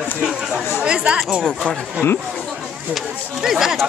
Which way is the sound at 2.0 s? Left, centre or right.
Left.